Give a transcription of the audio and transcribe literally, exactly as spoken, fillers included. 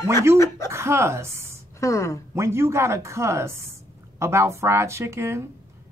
When you cuss, hmm. when you gotta cuss about fried chicken,